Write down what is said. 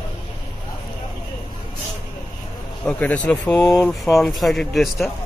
ওকে, এটা ছিল ফুল ফ্রন্ট সাইডের ড্রেসটা।